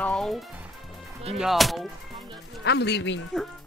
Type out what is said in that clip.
No. No. I'm leaving.